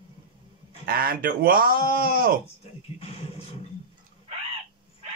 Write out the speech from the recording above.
And wow!